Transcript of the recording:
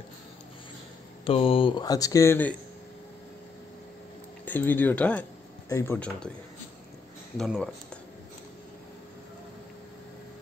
তো আজকের এই ভিডিওটা এই পর্যন্তই, ধন্যবাদ।